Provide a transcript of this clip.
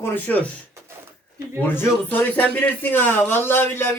Konuşur. Burcu, bu soruyu sen bilirsin ha. Vallahi billahi.